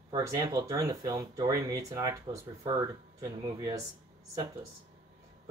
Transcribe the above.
For example, during the film, Dory meets an octopus referred to in the movie as Septus.